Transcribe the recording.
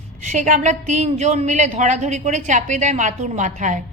সে গামলা তিনজন মিলে ধরাধরি করে চাপিয়ে দেয় মাতুর মাথায়।